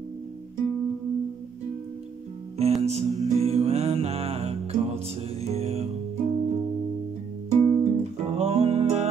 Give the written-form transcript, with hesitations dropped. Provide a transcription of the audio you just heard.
Answer me when I call to you. Oh.